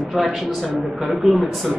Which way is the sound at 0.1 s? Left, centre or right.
Centre.